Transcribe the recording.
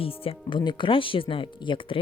Вони краще знають, як треба.